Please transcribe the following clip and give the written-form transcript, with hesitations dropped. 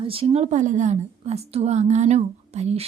ആവശ്യങ്ങൾ പലതാണ്. വസ്തു വാങ്ങാനോ പരീക്ഷ.